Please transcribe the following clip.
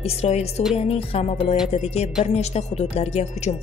Isroil Suriyaning Hama viloyatidagi bir nechta hududlarga hujum.